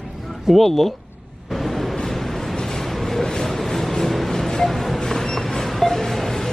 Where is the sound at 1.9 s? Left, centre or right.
Centre.